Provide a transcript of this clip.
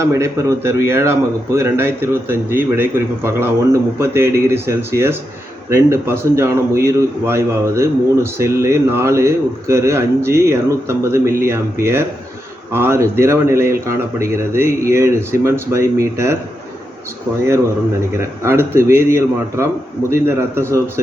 இடைப்பருவத் தேர்வு 7ஆம் வகுப்பு 2025 விடை குறிப்பு பார்க்கலாம். 1 37 டிகிரி செல்சியஸ், 2 பசுஞ்சாணம் உயிர் வாயுவாவது, 3 செல்லு, 4 உட்கரு, 5 250 milli ampere, 6 திரவ நிலையில் காணப்படுகிறது, 7 Siemens by metre square வரும்னு நினைக்கிறேன். அடுத்து வேதியியல் மாற்றம், முதிர்ந்த இரத்த சிவப்பு.